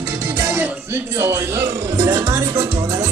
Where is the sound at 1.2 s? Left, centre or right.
Right.